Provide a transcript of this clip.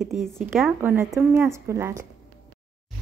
እንግዲህ እዚህ ጋር እውነትም ያስብላል።